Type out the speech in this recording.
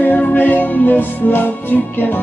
We're in this love together.